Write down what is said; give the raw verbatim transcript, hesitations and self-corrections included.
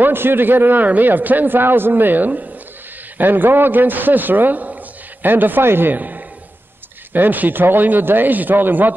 Want you to get an army of ten thousand men and go against Sisera and to fight him. And she told him the day, she told him what